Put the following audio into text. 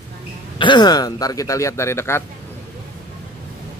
Ntar kita lihat dari dekat.